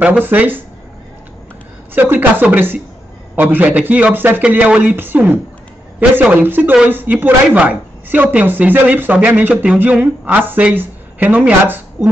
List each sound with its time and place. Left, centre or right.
0.0 s a woman's voice: right
2.0 s a woman's voice: right